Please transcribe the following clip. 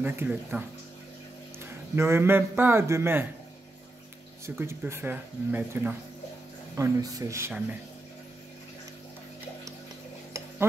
Qu'il est temps. Ne remets pas à demain ce que tu peux faire maintenant. On ne sait jamais. On